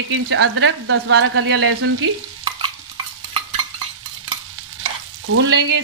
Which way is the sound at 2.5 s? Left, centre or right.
Centre.